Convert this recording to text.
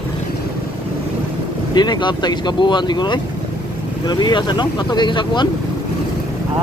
Dini kaaptag iskabuhan siguro eh. Grabe sa no, kato kay sa kuan.